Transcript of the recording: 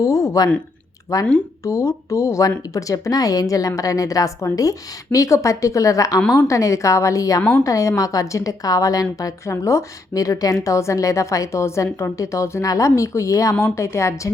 21 1221. ఇప్పుడు చెప్పిన Angel number అనేది రాసుకోండి. మీకు పర్టికులర్ అమౌంట్ అనేది కావాలి, ఈ అమౌంట్ అనేది మాకు అర్జెంటుగా కావాలని పక్షంలో మీరు 10,000 లేదా 5,000, 20,000 అలా మీకు ఏ అమౌంట్ అయితే అర్జెంట్.